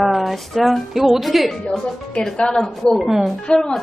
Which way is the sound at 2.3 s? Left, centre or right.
Left.